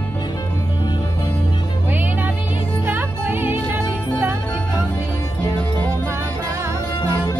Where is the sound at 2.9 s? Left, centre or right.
Right.